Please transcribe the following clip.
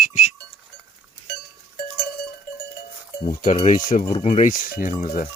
Muhtar Reis'e Vurgun Reis yanımıza.